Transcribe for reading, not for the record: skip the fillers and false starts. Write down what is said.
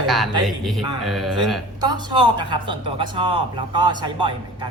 กันอะไรอย่างงี้ มา เออ ซึ่งก็ชอบนะครับ ส่วนตัวก็ชอบแล้วก็ใช้บ่อยเหมือนกัน